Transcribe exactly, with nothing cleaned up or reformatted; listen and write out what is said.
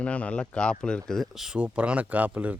நல்லா காப்பில் இருக்குது, சூப்பரான காப்பில் இருக்குது.